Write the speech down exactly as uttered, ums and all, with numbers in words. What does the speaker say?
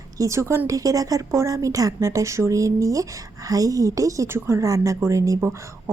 কিছুক্ষণ ঢেকে রাখার পর আমি ঢাকনাটা সরিয়ে নিয়ে হাই হিটে কিছুক্ষণ রান্না করে নিব।